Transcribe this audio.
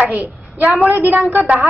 आहे. यामुळे दिनांक 10.